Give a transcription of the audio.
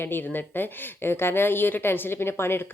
ഇരുന്നിട്ട്. കാരണം ഈ ഒരു ടെൻഷനിൽ പിന്നെ പണിയെടുക്കാൻ.